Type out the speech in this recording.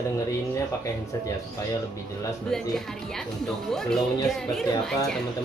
Dengerinnya pakai handset ya supaya lebih jelas nanti Belanja harian, untuk no worry, dari slow-nya seperti apa rumah aja. Teman-teman.